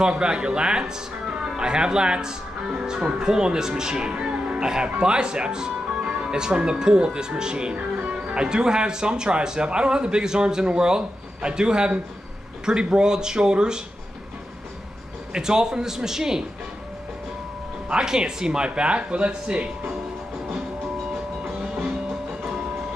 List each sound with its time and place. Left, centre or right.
0.0 s speech: centre
15.3 s speech: centre
17.8 s speech: centre